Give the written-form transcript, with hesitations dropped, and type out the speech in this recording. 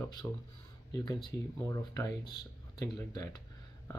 So you can see more of tides, things like that.